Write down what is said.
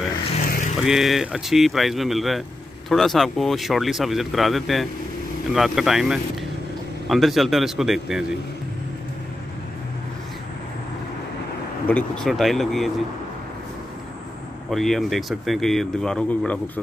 और ये अच्छी प्राइस में मिल रहा है। थोड़ा सा आपको शॉर्टली सा विज़िट करा देते हैं, रात का टाइम है, अंदर चलते हैं और इसको देखते हैं जी। बड़ी खूबसूरत टाइल लगी है जी, और ये हम देख सकते हैं कि ये दीवारों को भी बड़ा खूबसूरत।